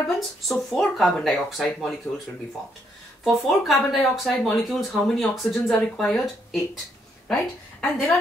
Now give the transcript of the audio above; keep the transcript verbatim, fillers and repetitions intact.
So four carbon dioxide molecules will be formed. For four carbon dioxide molecules, how many oxygens are required? Eight, right? And there are